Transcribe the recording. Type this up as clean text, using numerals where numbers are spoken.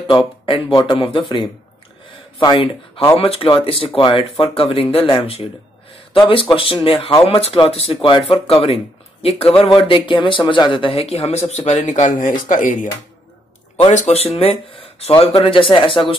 Top and bottom of the frame. Find how much cloth is required for covering the lampshade. तो अब इस question में how much cloth is required for covering, ये cover word देख के हमें समझ आ जाता है कि हमें सबसे पहले निकालना है इसका एरिया। और इस क्वेश्चन में सॉल्व करने जैसा ऐसा कुछ।